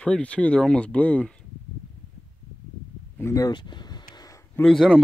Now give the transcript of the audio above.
Pretty too, they're almost blue. I mean, there's blues in them.